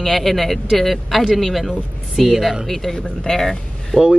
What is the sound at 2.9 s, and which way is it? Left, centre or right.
Speech, centre.